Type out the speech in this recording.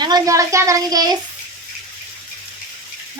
ഞങ്ങൾ ഞൊളയ്ക്കാൻ തുടങ്ങി ഗൈസ്.